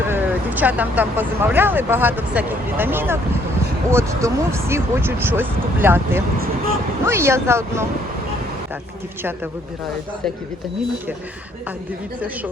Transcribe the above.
Дівчатам там позамовляли багато всяких вітамінок. От тому всі хочуть щось купляти. Ну і я заодно. Так, дівчата вибирають всякі вітамінки, а дивіться, що.